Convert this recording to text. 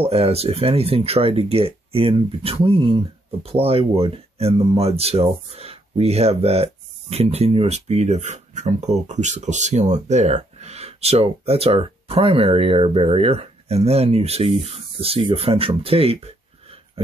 As if anything tried to get in between the plywood and the mud sill, we have that continuous bead of Tremco acoustical sealant there. So that's our primary air barrier. And then you see the Siga Fentrim tape.